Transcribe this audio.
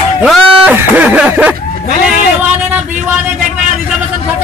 पहले A1 है ना B1 है, देखना रिजर्वेशन।